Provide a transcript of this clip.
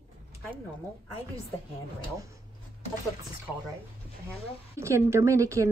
I'm normal. I use the handrail. That's what this is called, right? The handrail? Dominican.